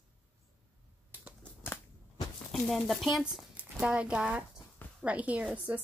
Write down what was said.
And then the pants that I got right here is this.